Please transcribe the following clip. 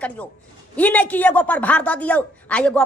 करियौ। ई नहि कि एगो पर भार दऽ दियौ आ एगो।